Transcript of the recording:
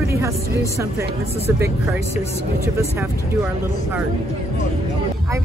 Everybody has to do something. This is a big crisis. Each of us have to do our little part.